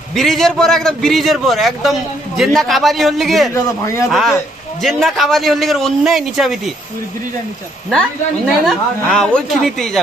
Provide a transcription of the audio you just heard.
ব্রিজের পর একদম, ব্রিজের পর একদম যেন্না কাবালি হল লিগে, হ্যাঁ, যেন্না কাবালি হল লিগে অন্যায় নিচা বিতি না, অন্যায় না, হ্যাঁ, ওইখানেতেই।